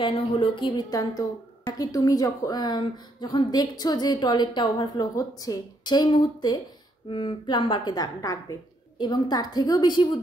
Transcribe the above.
কেন হলো, কী বৃত্তান্ত, নাকি তুমি যখন দেখছো যে টয়লেটটা ওভারফ্লো হচ্ছে সেই মুহূর্তে প্লাম্বারকে ডাকবে? এবং তার থেকেও বেশি।